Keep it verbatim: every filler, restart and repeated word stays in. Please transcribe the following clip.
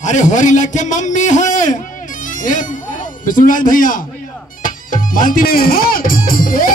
अरे होरिला के मम्मी है ए विष्णुराज भैया मालती।